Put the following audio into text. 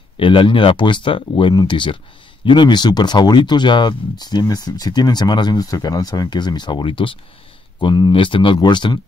En la línea de apuesta o en un teaser. Y uno de mis super favoritos, ya si tienen semanas viendo este canal saben que es de mis favoritos, con este Northwestern.